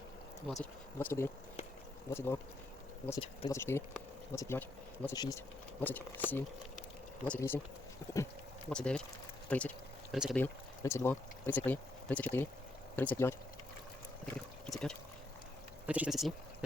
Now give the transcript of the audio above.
20, 21, 22, 23, 24, 25, 26, 27, 28, 29, 30, 31, 32, 33, 34, 35, 35, 36, 37.